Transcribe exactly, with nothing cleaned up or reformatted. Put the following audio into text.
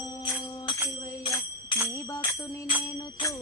శివయ్య, నీ భక్తుని నేను.